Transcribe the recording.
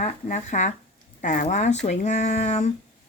นะคะ แต่ว่าสวยงาม